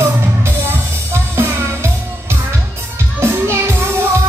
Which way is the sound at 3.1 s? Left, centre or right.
Right.